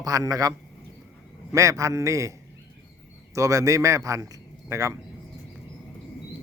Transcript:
พันธุ์นะครับ แม่พันธุ์นี่ ตัวแบบนี้แม่พันธุ์นะครับ